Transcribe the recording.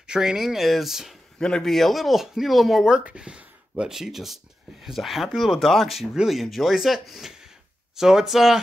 Training is going to be need a little more work, but she just is a happy little dog. She really enjoys it. So it's